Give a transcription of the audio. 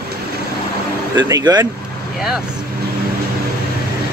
Isn't he good? Yes.